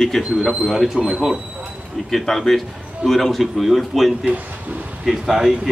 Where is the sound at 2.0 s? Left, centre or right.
Centre.